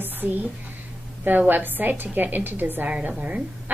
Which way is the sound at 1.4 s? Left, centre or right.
Right.